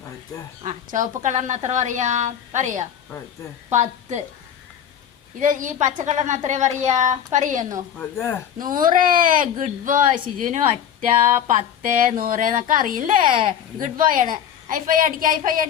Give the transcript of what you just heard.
ആ, ചുവപ്പ് കളറിന് എത്ര പറയാ? പറയാ? 10. ഇത് ഈ പച്ച കളറിന് എത്ര പറയാ? പറയുന്നു? 100. Good boy. ഷിജുവിന് ഒറ്റ 10 100 എന്നൊക്കെ അറിയില്ലേ? ഗുഡ് ബോയ് ആണ്. ഹൈഫൈ അടിക്ക, ഹൈഫൈ.